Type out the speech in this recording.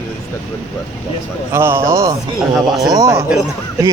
Is the good Yes po. Oo. Ang haba kasi ng title.